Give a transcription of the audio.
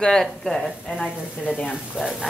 Good, good. And I just did a dance, but